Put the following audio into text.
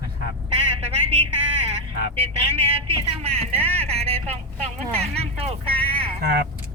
นะครับ ค่ะสวัสดีค่ะ ครับ ติดตามแม่ที่ทางบ้านเด้อค่ะได้ส่งมันตามน้ำโตกค่ะ ครับ